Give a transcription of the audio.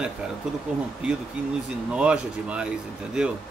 Né, cara? Todo corrompido, que nos enoja demais, entendeu?